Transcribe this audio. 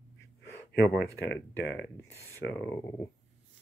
Herobrine's kind of dead, so.